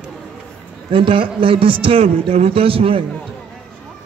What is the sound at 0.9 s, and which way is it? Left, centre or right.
Speech, right.